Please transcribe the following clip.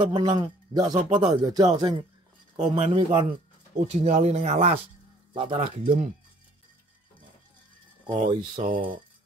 Menang ndak sapa to jajal sing komen kuwi kon uji nyali ning alas. Tak tarah gelem. Kok iso.